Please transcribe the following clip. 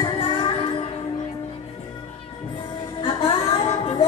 Atau.